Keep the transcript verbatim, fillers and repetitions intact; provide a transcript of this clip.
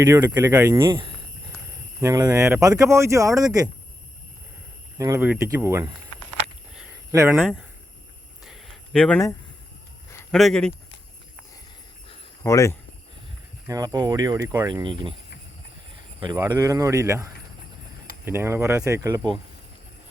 Video എടുക്കൽ കഴിഞ്ഞ് ഞങ്ങൾ നേരെ പതുക്കെ പോയിച്ചു, അവിടെ നിൽക്ക്. ഞങ്ങൾ വീട്ടിലേക്ക് പോവാണ് അല്ലേ വേണേ? അല്ലേ വേണേ? ഇവിടെ വെക്കടി ഓളേ. ഞങ്ങളപ്പോൾ ഓടി ഓടി കുഴങ്ങിക്കിനി. ഒരുപാട് ദൂരമൊന്നും ഓടിയില്ല. പിന്നെ ഞങ്ങൾ കുറേ സൈക്കിളിൽ പോകും.